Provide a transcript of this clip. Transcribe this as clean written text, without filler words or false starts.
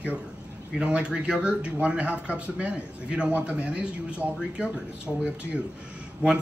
Yogurt. If you don't like Greek yogurt, do 1.5 cups of mayonnaise. If you don't want the mayonnaise, use all Greek yogurt. It's totally up to you. 1